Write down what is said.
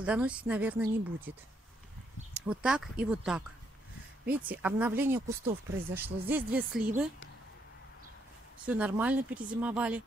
Плодоносить, наверное, не будет. Вот так и вот так. Видите, обновление кустов произошло. Здесь две сливы. Все нормально, перезимовали.